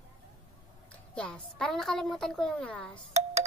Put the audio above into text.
Yes, parang nakalimutan ko yung last.